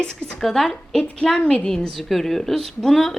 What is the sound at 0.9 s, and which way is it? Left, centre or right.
Speech, centre.